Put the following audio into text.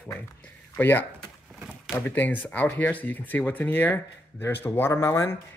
But yeah, everything's out here so you can see what's in here. There's the watermelon.